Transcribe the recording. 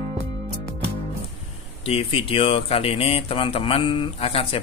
Di video kali ini teman-teman akan saya